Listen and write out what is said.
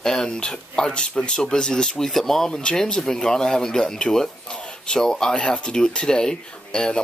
And I've just been so busy this week that Mom and James have been gone, I haven't gotten to it. So I have to do it today, and I'm